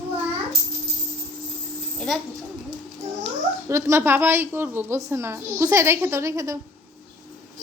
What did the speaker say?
এটা ওটা তোমার বাবাই করবো বলছে না, গুছাই রেখে দাও, রেখে দাও।